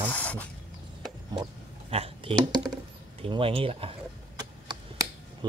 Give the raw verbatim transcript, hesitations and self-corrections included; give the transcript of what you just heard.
หมดอ่ะทิ้ง ทิ้งไว้งี้แหละอ่ะ